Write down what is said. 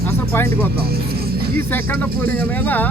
అసలు పాయింట్కి వద్దాం. ఈ సెకండ్ పూరింగ్ మీద.